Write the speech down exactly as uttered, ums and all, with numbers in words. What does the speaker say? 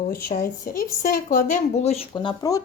Получається. І все, кладемо булочку на противень.